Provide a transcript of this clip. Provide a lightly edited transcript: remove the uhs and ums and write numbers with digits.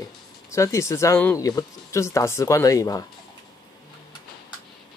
这第10章也不就是打10关而已嘛。